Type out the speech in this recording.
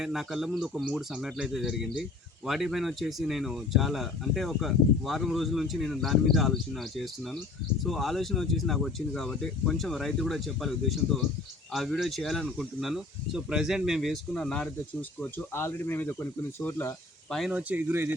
నా కళ్ళ ముందు ఒక 3 సంఘటనలు అయితే జరిగింది. వాటిపైన వచ్చేసి నేను చాలా అంటే ఒక వారం రోజుల నుంచి నేను దాని మీద ఆలోచన చేస్తున్నాను. సో ఆలోచన వచ్చేసి నాకు వచ్చింది కాబట్టి కొంచెం రైతు కూడా చెప్పాలి ఉద్దేశంతో ఆ వీడియో చేయాలనుకుంటున్నాను. సో ప్రజెంట్ మేము వేసుకున్న నారైతే చూసుకోవచ్చు. ఆల్రెడీ మేమైతే కొన్ని కొన్ని చోట్ల పైన వచ్చే ఎగురు ఏదైతే.